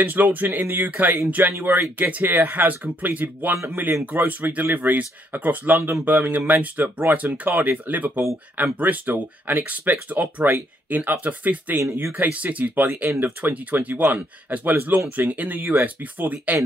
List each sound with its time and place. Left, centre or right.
0.0 s speech: right